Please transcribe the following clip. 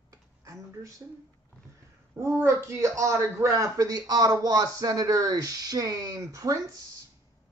Anderson. Rookie autograph for the Ottawa Senators, Shane Prince.